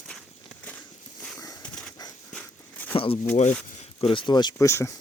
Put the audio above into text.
У нас буває, користувач пише.